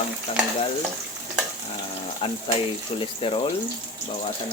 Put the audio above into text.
Pangtanggal, anti-cholesterol, bawasan.